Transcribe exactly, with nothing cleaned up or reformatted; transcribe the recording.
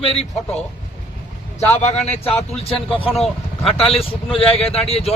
Mary photo, চা বাগানে চা তুলছেন, কখনো ঘাটালে শুকনো জায়গায় দাঁড়িয়ে জল।